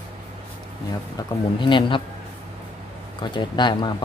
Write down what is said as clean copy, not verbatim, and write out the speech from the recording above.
นี่ครับแล้วก็หมุนให้แน่นครับ ก็จะได้มา